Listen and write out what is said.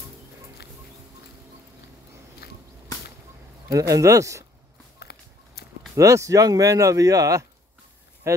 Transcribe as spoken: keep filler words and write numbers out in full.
And, and this, this young man over here.